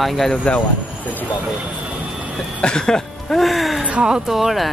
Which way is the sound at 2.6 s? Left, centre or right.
Centre.